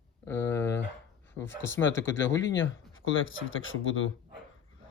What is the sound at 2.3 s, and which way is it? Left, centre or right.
Speech, centre.